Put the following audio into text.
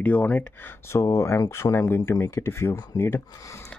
On it, so I'm going to make it if you need.